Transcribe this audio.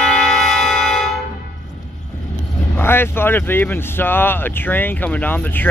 I thought if they even saw a train coming down the track.